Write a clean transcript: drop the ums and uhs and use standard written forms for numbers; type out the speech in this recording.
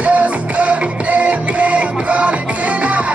Just a dead man crawling tonight.